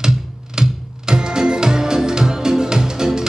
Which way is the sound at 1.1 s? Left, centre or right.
Centre.